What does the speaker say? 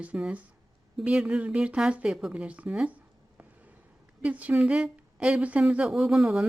Bir düz bir ters de yapabilirsiniz. Biz şimdi elbisemize uygun olanı